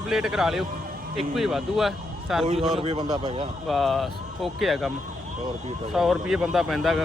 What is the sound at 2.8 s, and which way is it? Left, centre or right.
Speech, centre.